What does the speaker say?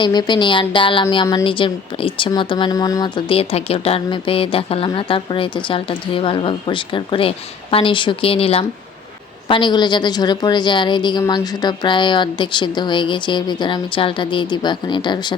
মেপে নিই। আর ডাল আমি আমার নিজের ইচ্ছে মতো মানে মন মতো দিয়ে থাকি, ওটা আর মেপে দেখালাম না। তারপরে এই তো চালটা ধুয়ে ভালোভাবে পরিষ্কার করে পানি শুকিয়ে নিলাম, পানিগুলো যাতে ঝরে পড়ে যায়। আর এইদিকে মাংসটা প্রায় অর্ধেক সিদ্ধ হয়ে গেছে, এর ভিতরে আমি চালটা দিয়ে দিব। এখন এটার সাথে।